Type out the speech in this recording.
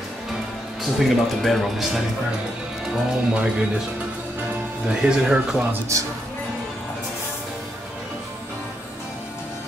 Still thinking about the bedroom. Isn't that incredible? Oh my goodness. The his and her closets.